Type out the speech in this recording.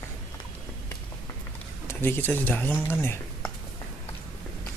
Tadi kita di dalam kan ya?